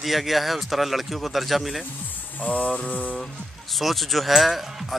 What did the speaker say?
दिया गया है उस तरह लड़कियों को दर्जा मिले और सोच जो है।